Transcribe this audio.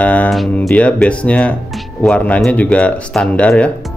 Dan dia base-nya warnanya juga standar ya.